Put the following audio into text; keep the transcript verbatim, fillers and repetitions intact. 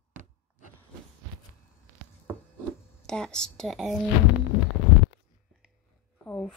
That's the end of.